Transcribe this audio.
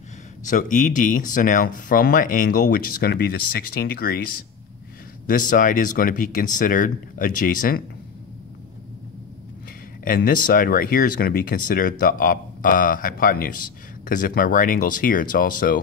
So ED, so now from my angle, which is going to be the 16 degrees, this side is going to be considered adjacent. And this side right here is going to be considered the hypotenuse, because if my right angle's here, it's also